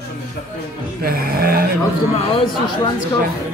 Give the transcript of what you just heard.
Sauf doch mal aus, du Schwanzkopf.